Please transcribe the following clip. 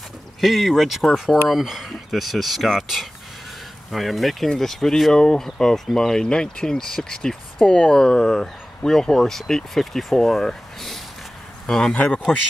Hey, Red Square Forum, this is Scott. I am making this video of my 1964 Wheelhorse 854. I have a question.